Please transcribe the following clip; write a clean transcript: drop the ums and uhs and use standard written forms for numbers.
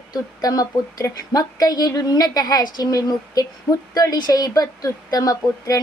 ഉത്തമ പുത്രൻ മക്കയിലുന്നത ഹാഷിമിൽ മുഖ്യൻ മുത്തൊളി ശൈബത്തുത്തമ പുത്രൻ.